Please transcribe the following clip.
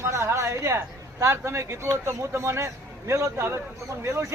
મારા હાળા હેર્યા તાર તમે કીધું હોત તો હું તમને મેલો, તો હવે તમને મેલો છે.